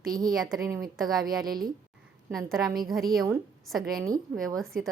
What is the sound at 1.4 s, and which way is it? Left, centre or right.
Speech, right.